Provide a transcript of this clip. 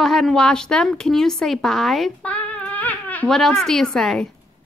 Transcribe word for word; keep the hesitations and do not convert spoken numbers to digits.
Go ahead and wash them. Can you say bye? Bye. What else do you say?